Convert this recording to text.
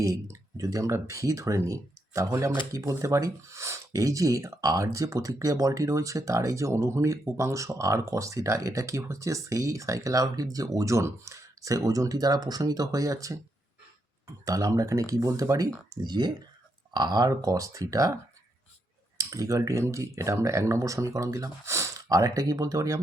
বেগ যদি আমরা ভি ধরে নিই, তাহলে আমরা কি বলতে পারি? এই যে আর যে প্রতিক্রিয়া বলটি রয়েছে, তার এই যে অনুভূমিক উপাংশ আর কস থিটা, এটা কি হচ্ছে? সেই সাইকেল আরোহীর যে ওজন, সেই ওজনটি দ্বারা প্রশমিত হয়ে যাচ্ছে। তাহলে আমরা এখানে কি বলতে পারি যে R cos theta equal to mg। এটা আমরা 1 নম্বর সমীকরণ দিলাম। আর একটা কি বলতে পারি আমরা?